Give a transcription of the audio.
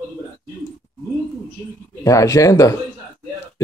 É a agenda?